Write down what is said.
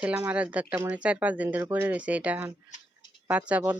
আর একটা মনে 4-5 দিন ধরে পড়ে রয়েছে, এটা এখন বাচ্চা বল।